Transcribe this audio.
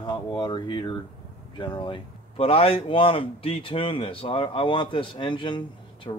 Hot water heater generally. But I want to detune this. I want this engine to